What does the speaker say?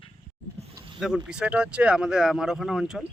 দেখুন, বিষয়টা হচ্ছে আমাদের মারোখানা অঞ্চল।